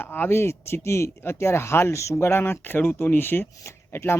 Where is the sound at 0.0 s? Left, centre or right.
Left.